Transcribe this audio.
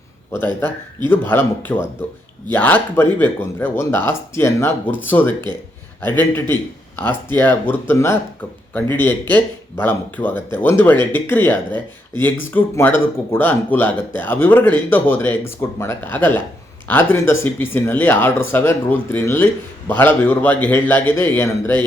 ಗೊತ್ತಾಯ್ತಾ? ಇದು ಬಹಳ ಮುಖ್ಯವಾದ್ದು. ಯಾಕೆ ಬರೀಬೇಕು ಅಂದರೆ, ಒಂದು ಆಸ್ತಿಯನ್ನು ಗುರುತಿಸೋದಕ್ಕೆ, ಐಡೆಂಟಿಟಿ, ಆಸ್ತಿಯ ಗುರುತನ್ನು ಕಂಡುಹಿಡಿಯೋಕ್ಕೆ ಬಹಳ ಮುಖ್ಯವಾಗುತ್ತೆ. ಒಂದು ವೇಳೆ ಡಿಕ್ರಿ ಆದರೆ ಎಕ್ಸಿಕ್ಯೂಟ್ ಮಾಡೋದಕ್ಕೂ ಕೂಡ ಅನುಕೂಲ ಆಗುತ್ತೆ. ಆ ವಿವರಗಳಿಲ್ಲದೆ ಹೋದರೆ ಎಕ್ಸಿಕ್ಯೂಟ್ ಮಾಡೋಕ್ಕಾಗಲ್ಲ. ಆದ್ದರಿಂದ ಸಿಪಿಸಿನಲ್ಲಿ ಆರ್ಡರ್ 7 ರೂಲ್ 3ನಲ್ಲಿ ಬಹಳ ವಿವರವಾಗಿ ಹೇಳಲಾಗಿದೆ. ಏನಂದರೆ